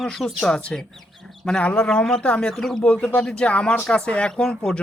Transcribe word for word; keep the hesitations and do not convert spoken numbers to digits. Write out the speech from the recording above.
সুস্থ আছে। মানে আল্লাহর রহমতে আমি এতটুকু বলতে পারি যে আমার কাছে এখন পর্যন্ত।